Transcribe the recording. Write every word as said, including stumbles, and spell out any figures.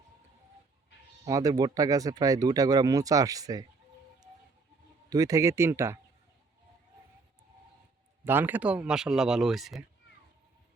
আমাদের ভুট্টা গাছে প্রায় দুটা করে মোচা আসছে, দুই থেকে তিনটা। ধান খেতো মাসাল্লাহ ভালো হয়েছে।